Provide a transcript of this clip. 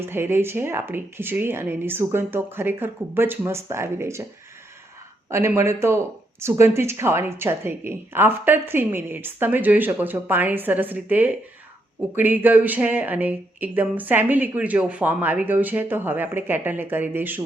થઈ રહી છે આપણી ખીચડી અને એની સુગંધ તો ખરેખર ખૂબ જ મસ્ત આવી રહી છે અને મને તો સુગંધથી જ ખાવાની ઈચ્છા થઈ ગઈ. આફ્ટર 3 મિનિટ્સ તમે જોઈ શકો છો, પાણી સરસ રીતે ઉકળી ગયું છે અને એકદમ સેમી લિક્વિડ જેવું ફોર્મ આવી ગયું છે. તો હવે આપણે કેટલને કરી દઈશું.